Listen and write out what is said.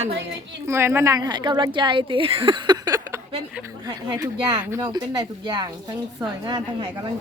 เหมือนมานั่งให้กำลังใจติ เป็นให้ทุกอย่างพี่น้องเป็นได้ทุกอย่างทั้งซอยงานทั้งให้กำลัง